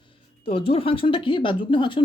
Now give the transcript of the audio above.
তো জোড় ফাংশনটা কি বা যুগ্ম ফাংশন?